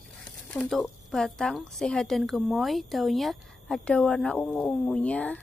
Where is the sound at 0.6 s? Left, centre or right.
Centre.